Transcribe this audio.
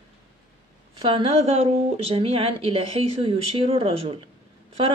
فنظروا جميعا إلى حيث يشير الرجل.